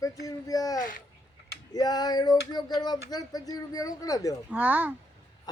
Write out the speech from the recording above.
25 રૂપિયા એનો ઉપયોગ કરવા 25 રૂપિયા રોકડા દેવા. હા.